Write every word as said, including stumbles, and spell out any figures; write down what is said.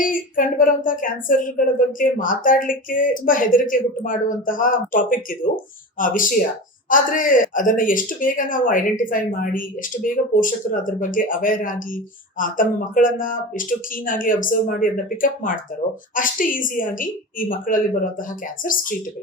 ಕಂಡು ಬರುವಂತಹ ಕ್ಯಾನ್ಸರ್ಗಳ ಬಗ್ಗೆ ಮಾತಾಡ್ಲಿಕ್ಕೆ ತುಂಬಾ ಹೆದರಿಕೆ ಹುಟ್ಟು ಮಾಡುವಂತಹ ಟಾಪಿಕ್ ಇದು, ಆ, ವಿಷಯ. ಆದ್ರೆ ಅದನ್ನ ಎಷ್ಟು ಬೇಗ ನಾವು ಐಡೆಂಟಿಫೈ ಮಾಡಿ, ಎಷ್ಟು ಬೇಗ ಪೋಷಕರು ಅದ್ರ ಬಗ್ಗೆ ಅವೇರ್ ಆಗಿ, ಆ, ತಮ್ಮ ಮಕ್ಕಳನ್ನ ಎಷ್ಟು ಕೀನ್ ಆಗಿ ಅಬ್ಸರ್ವ್ ಮಾಡಿ ಅದನ್ನ ಪಿಕಪ್ ಮಾಡ್ತಾರೋ, ಅಷ್ಟೇ ಈಸಿಯಾಗಿ ಈ ಮಕ್ಕಳಲ್ಲಿ ಬರುವಂತಹ ಕ್ಯಾನ್ಸರ್ಸ್ ಟ್ರೀಟಬಲ್.